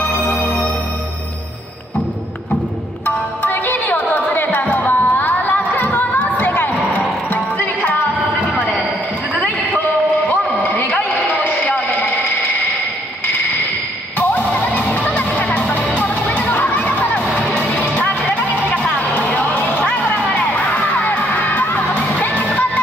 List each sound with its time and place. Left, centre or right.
0.1 s music: left
3.1 s music: left
10.6 s a sound: left
14.1 s music: left